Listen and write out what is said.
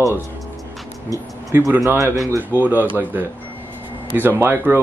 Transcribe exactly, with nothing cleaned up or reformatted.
People do not have English Bulldogs like that. These are micro.